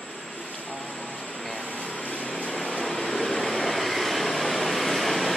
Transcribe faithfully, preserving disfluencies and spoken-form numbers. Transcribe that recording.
Oh, oke.